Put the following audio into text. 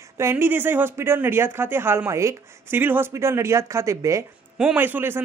તો ND Desai hospital Nadiad ખાતે હાલમાં 1, સિવિલ હોસ્પિટલ નડિયાદ ખાતે 2, હોમ આઇસોલેશન.